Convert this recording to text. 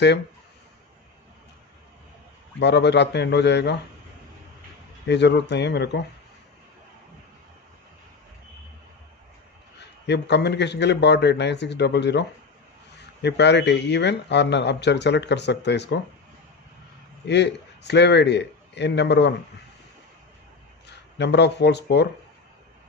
Same 12 बजे रात में एंड हो जाएगा, ये ज़रूरत नहीं है मेरे को। ये कम्युनिकेशन के लिए बॉड रेट 9600, ये parity even और नन आप सेलेक्ट कर सकते हैं इसको। ये स्लेव आईडी है, N number 1, number of poles 4।